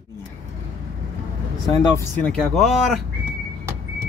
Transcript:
Saindo da oficina aqui agora.